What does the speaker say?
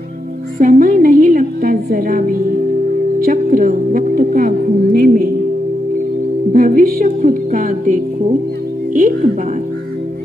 समय नहीं लगता जरा भी चक्र वक्त का घूमने में। भविष्य खुद का देखो एक बार।